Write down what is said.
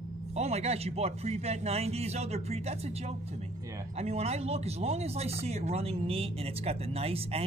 Oh my gosh, you bought pre-bent 90s? Oh, they're pre... That's a joke to me. Yeah. I mean, when I look, as long as I see it running neat and it's got the nice angle.